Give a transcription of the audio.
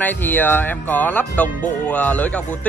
Nay thì em có lắp đồng bộ lưới acoustic.